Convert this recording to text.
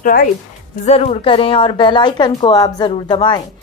Subscribe जरूर करें और बेल आइकन को आप जरूर दबाएं।